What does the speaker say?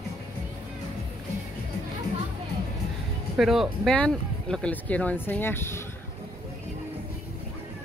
Pero vean lo que les quiero enseñar.